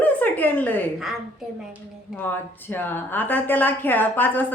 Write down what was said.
साठी आणलंय? हा, ते मॅग्नेट. अच्छा, आता त्याला खेळा 5 वाजता.